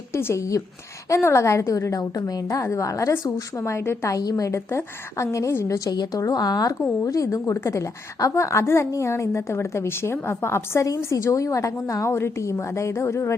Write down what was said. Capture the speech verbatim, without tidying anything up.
ചെയ്യും എന്നുള്ള കാര്യത്തിൽ ഒരു ഡൗട്ടും വേണ്ട. അത് വളരെ സൂക്ഷ്മമായിട്ട് ടൈം എടുത്ത് അങ്ങനെ ജിൻഡോ ചെയ്യത്തുള്ളൂ. ആർക്കും ഒരു ഇതും കൊടുക്കത്തില്ല. അപ്പോൾ അത് തന്നെയാണ് ഇന്നത്തെ ഇവിടുത്തെ വിഷയം. അപ്പോൾ അപ്സരയും സിജോയും അടങ്ങുന്ന ആ ഒരു ടീം, അതായത് ഒരു.